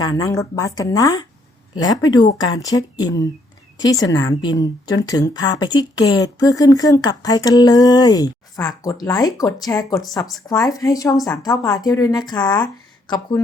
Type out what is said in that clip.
การนั่งรถบัสกันนะ และไปดูการเช็คอินที่สนามบินจนถึงพาไปที่ gate เพื่อขึ้นเครื่องกลับไทยกันเลย ฝากกดไลค์ กดแชร์ กด subscribe ให้ช่องสามเท่าพาเที่ยวด้วยนะคะ ขอบคุณ